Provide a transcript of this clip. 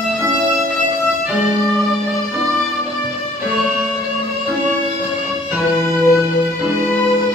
(no speech)